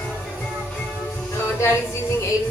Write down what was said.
Oh, Daddy's using Aiden.